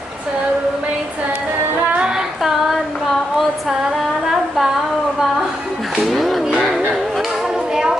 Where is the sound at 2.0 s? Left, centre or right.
Centre.